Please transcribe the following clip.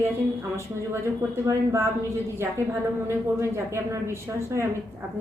গেছেন, আমার সঙ্গে যোগাযোগ করতে পারেন, বা আপনি যদি যাকে ভালো মনে করবেন, যাকে আপনার বিশ্বাস হয়, আপনি।